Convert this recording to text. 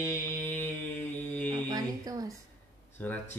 Apaan itu, Mas? Surat.